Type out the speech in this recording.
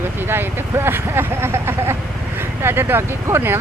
ก็สิได้แต่ ได้แต่ดอกกี่คนเนี่ย